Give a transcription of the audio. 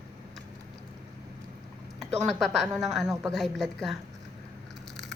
Ito ang nagpapaano ng ano pag high blood ka.